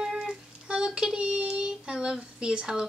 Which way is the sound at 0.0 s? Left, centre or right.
Centre.